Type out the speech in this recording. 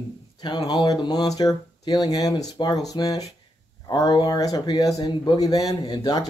Town Hauler the Monster, Tealingham and Sparkle Smash, ROR SRPS and Boogie Van, and Dr.